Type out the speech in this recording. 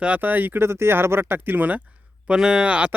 तर आता इकडे तर ते हरभरा टाकतील म्हणा, पण आता.